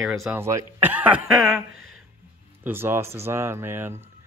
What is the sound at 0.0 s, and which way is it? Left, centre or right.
Speech, centre.